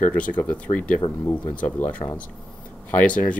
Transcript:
Characteristic of the three different movements of electrons. Highest energy.